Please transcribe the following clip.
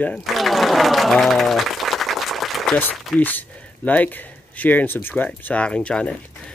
Yan. Just please like, share, and subscribe sa aking channel.